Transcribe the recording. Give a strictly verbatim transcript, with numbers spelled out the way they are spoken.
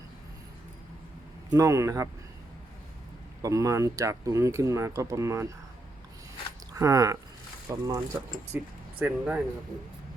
น่องนะครับ ประมาณจากตรงนี้ขึ้นมาก็ประมาณ ห้าประมาณสักหกสิบเซนได้นะครับ